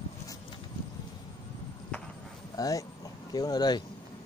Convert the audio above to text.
Đấy, kéo ở đây.